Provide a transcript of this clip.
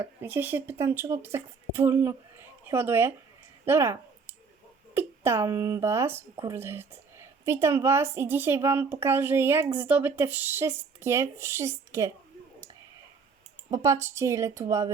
Ja się pytam, czemu to tak wolno się ładuje. Dobra. Witam was. O kurde. Witam was i dzisiaj wam pokażę, jak zdobyć te wszystkie, wszystkie. Bo patrzcie, ile tu mamy.